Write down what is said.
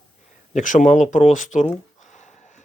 Якщо мало простору.